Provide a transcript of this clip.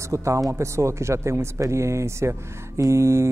Escutar uma pessoa que já tem uma experiência e